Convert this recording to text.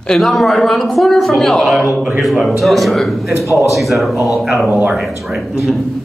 And I'm right around the corner from y'all. But here's what I will tell you. Yes, sir. It's policies that are all out of all our hands, right? Mm-hmm.